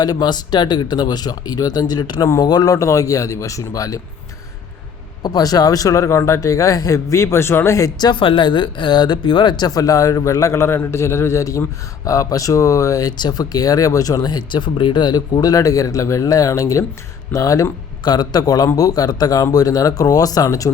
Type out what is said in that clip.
മസ്റ്റായിട്ട് കിട്ടുന്ന പശുവാണ്. 25 ലിറ്ററിന് മുകളിലോട്ട് നോക്കിയാൽ മതി പശുവിന് പാല്. അപ്പോൾ പശു ആവശ്യമുള്ളവർ കോൺടാക്ട് ചെയ്യുക. ഹെവി പശുവാണ്. HF അല്ല ഇത്, അത് പ്യുവർ HF അല്ല. ആ ഒരു വെള്ള കളർ കണ്ടിട്ട് ചിലർ വിചാരിക്കും പശു HF കയറിയ പശുവാണെന്ന്. HF breed അതിൽ കൂടുതലായിട്ട് കയറിയിട്ടില്ല. വെള്ളയാണെങ്കിലും നാലും കറുത്ത കുളമ്പ് കറുത്ത കാമ്പ് വരുന്നതാണ്. ക്രോസാണ്.